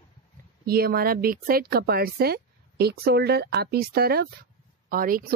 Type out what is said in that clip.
ये हमारा back side का पार्ट्स है। एक शोल्डर आप इस तरफ और एक।